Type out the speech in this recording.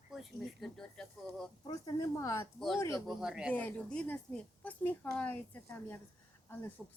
Посмішка до такого. Просто нема творів, Бога де людина посміхається там якось, але щоб